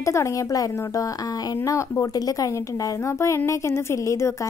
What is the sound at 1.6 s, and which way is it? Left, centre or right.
Speech, left.